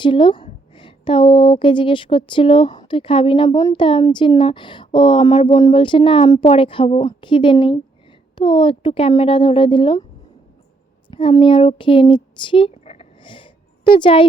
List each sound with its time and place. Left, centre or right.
0.0 s a woman's voice: left
11.1 s speech: left